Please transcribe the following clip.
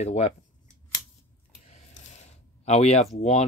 The weapon. Now we have one